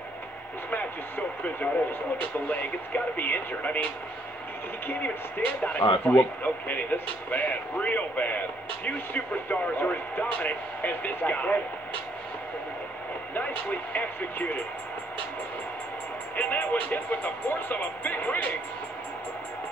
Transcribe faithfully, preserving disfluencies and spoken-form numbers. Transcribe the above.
This match is so physical. Just look at the leg. It's got to be injured. I mean, he can't even stand on it. All right, if you want. No kidding. This is bad. Real bad. Few superstars are as dominant as this guy. Nicely executed. And that was hit with the force of a big rig.